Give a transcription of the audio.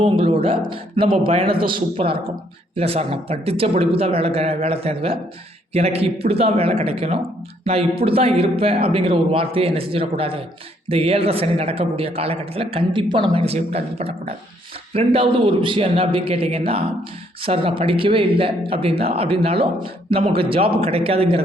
அனுபவங்களோட நம்ம பயணத்தை சூப்பராக இருக்கும். இல்லை சார், நான் படித்த படிப்பு தான் வேலை தேடுவேன், எனக்கு இப்படி தான் வேலை கிடைக்கணும், நான் இப்படி தான் இருப்பேன் அப்படிங்கிற ஒரு வார்த்தையை என்ன செஞ்சிடக்கூடாது. இந்த ஏழரை சனி நடக்கக்கூடிய காலகட்டத்தில் கண்டிப்பாக நம்ம என்ன செய்யக்கூடாது, இது பண்ணக்கூடாது. ரெண்டாவது ஒரு விஷயம் என்ன அப்படின்னு கேட்டிங்கன்னா, சார் நான் படிக்கவே இல்லை அப்படின்னாலும் நமக்கு ஜாப் கிடைக்காதுங்கிறது.